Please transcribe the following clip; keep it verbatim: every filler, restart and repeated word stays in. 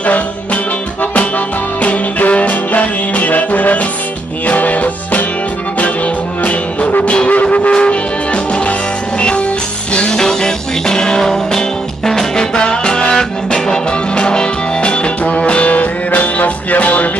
Intenta ir atrás y ya verás que hay un lindo recuerdo. Siento que fui yo el que tarde comprendió que tú eras más que amor.